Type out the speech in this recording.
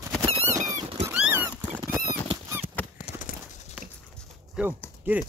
Go, get it.